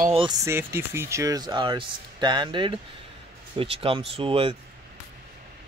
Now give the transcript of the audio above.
All safety features are standard, which comes with.